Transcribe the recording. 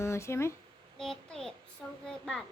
ใช่ไหม เดเตะทรงเคยบาท